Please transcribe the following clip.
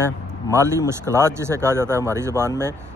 माली मुश्किलात जिसे कहा जाता है हमारी ज़बान में।